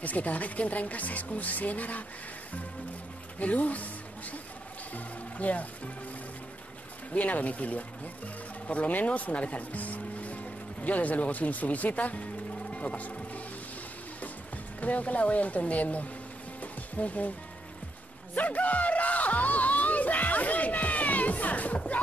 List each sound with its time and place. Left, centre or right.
0.0 s speech: left
3.3 s speech: left
7.1 s speech: left
14.8 s speech: left
18.3 s music: left